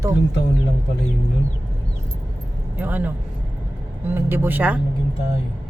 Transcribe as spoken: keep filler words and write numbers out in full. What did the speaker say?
Tatlong taon lang pala yun nun. Yung ano? Yung nagdibo siya? Naging tayo.